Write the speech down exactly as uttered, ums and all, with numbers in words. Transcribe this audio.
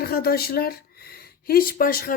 Arkadaşlar, hiç başka.